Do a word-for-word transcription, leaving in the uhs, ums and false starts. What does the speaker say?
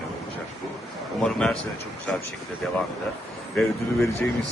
Olacak bu. Umarım her sene çok güzel bir şekilde devam eder. Ve ödülü vereceğimiz